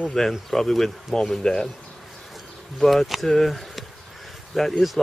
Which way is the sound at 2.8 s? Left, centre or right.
Centre.